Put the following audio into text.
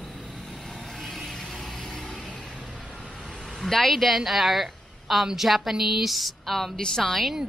Daiden are Japanese design.